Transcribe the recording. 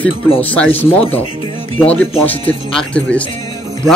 Plus size model, body positive activist.